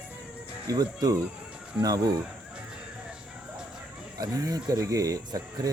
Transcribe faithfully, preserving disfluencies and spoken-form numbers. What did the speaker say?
ಇವತ್ತು ನಾವು ಅನೇಕರಿಗೆ ಸಕ್ಕರೆ.